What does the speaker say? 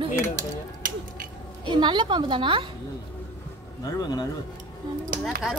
இது நல்ல பாம்பு தானா? நழுவுங்க நழுவு.